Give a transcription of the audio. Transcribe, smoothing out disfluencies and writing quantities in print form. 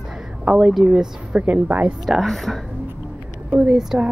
All I do is freaking buy stuff. Oh, they still have